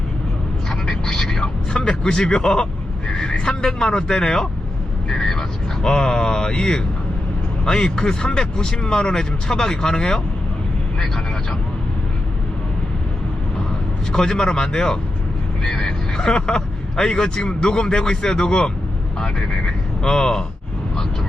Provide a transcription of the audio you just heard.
390이요. 390이요? 네네네. 300만 원대네요? 네네, 맞습니다. 와, 이게 아니 그 390만 원에 지금 차박이 가능해요? 네, 가능하죠. 아, 거짓말하면 안 돼요. 네네. 아, 이거 지금 녹음되고 있어요, 녹음. 아, 네네네. 어. 아, 좀.